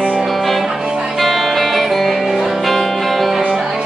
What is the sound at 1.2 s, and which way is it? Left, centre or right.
Music, centre.